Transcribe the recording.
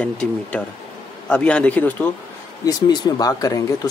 Centimetre. अब यहाँ देखिए दोस्तों, इसमें भाग करेंगे तो।